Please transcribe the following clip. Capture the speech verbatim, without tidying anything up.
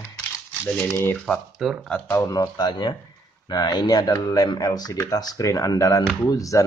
Dan ini faktur atau notanya. Nah, ini adalah lem L C D touchscreen andalanku, Zan.